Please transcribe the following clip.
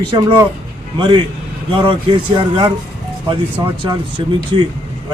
విషయంలో మరి గౌరవ కేసీఆర్ గారు 10 సంవత్సరాలు శ్రమించి.